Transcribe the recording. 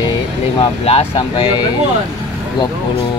15 sampai 20.